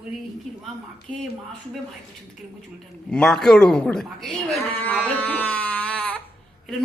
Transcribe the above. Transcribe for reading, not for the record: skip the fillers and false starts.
কি মা, মাকে মা শুবে, মায়ের পেছন থেকে এরকম চুল টানবে। মাকে ওরকম করে। মাকেই মা বলে। এটা।